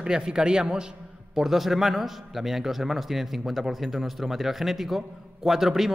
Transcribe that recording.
Sacrificaríamos por dos hermanos, en la medida en que los hermanos tienen 50% de nuestro material genético, cuatro primos.